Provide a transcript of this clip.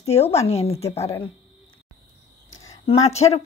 দিয়েও বানিয়ে নিতে পারেন। মাছের।